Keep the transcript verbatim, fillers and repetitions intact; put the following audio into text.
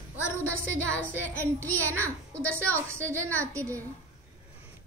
और उधर से जहाँ से एंट्री है ना, उधर से ऑक्सीजन आती रहे।